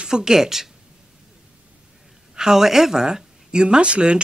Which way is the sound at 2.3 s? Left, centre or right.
Right.